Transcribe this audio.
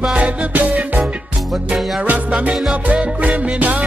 By the blame, but me a Rasta, me no play criminal.